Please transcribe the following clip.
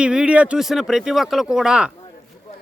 ఈ వీడియో చూసిన ప్రతి ఒక్కరు కూడా.